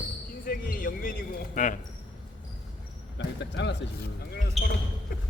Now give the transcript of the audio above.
흰색이 영맨이고. 네. 나 이거 딱 잘랐어 지금. 안 그래도 서로.